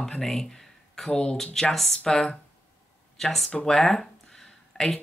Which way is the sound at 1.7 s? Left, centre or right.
Centre.